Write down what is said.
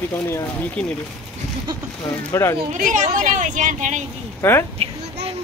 कोनी यार, दिख ही नहीं रही। हाँ, बढ़ा दो। हैं?